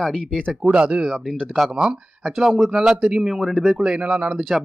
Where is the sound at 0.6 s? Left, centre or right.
Right.